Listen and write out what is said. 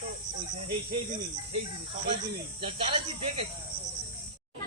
সেই দিনই, সেই দিনই, যারা দেখেছে।